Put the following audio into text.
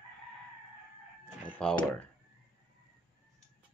No power.